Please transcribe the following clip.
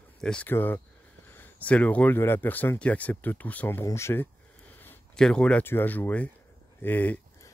Est-ce que c'est le rôle de la personne qui accepte tout sans broncher? Quel rôle as-tu à jouer? Et